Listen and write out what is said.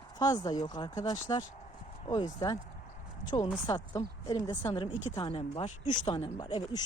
Fazla yok arkadaşlar. O yüzden çoğunu sattım. Elimde sanırım 2 tanem var. 3 tanem var. Evet, 3.